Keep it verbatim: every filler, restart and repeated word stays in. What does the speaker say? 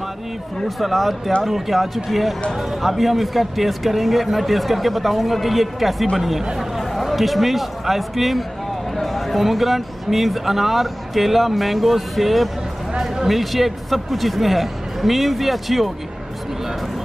हमारी fruit salad तैयार होके आ चुकी है। अभी हम इसका टेस्ट करेंगे। मैं टेस्ट करके बताऊंगा कि ये कैसी बनी है। किशमिश, ice cream, pomegranate means अनार, केला, मैंगो, सेब, मिल्क शेक सब कुछ इसमें है। मीन्स ये अच्छी होगी।